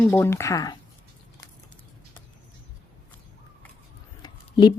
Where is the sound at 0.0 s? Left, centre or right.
Centre.